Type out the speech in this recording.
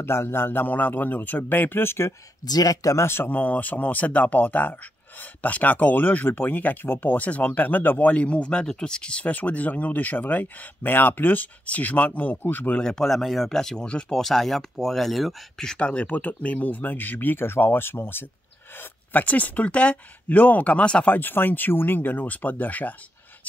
Dans mon endroit de nourriture, bien plus que directement sur mon site d'empâtage. Parce qu'encore là, je vais le poigner quand il va passer. Ça va me permettre de voir les mouvements de tout ce qui se fait, soit des orignaux, des chevreuils. Mais en plus, si je manque mon coup, je ne brûlerai pas la meilleure place. Ils vont juste passer ailleurs pour pouvoir aller là. Puis je ne perdrai pas tous mes mouvements de gibier que je vais avoir sur mon site. Fait que tu sais, c'est tout le temps, là, on commence à faire du fine-tuning de nos spots de chasse.